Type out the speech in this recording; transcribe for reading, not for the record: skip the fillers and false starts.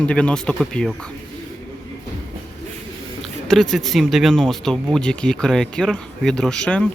90 копійок. 37,90 будь-який крекер від Рошен.